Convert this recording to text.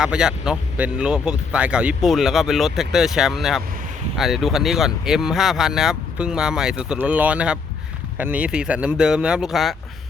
ประหยัดเนาะเป็นรถพวกสไตล์เก่าญี่ปุ่น แล้วก็เป็นรถแทรกเตอร์แชมป์นะครับ เดี๋ยวดูคันนี้ก่อน M 5000นะครับเพิ่งมาใหม่สดๆร้อนๆนะครับ คันนี้สีสันเดิมๆนะครับลูกค้า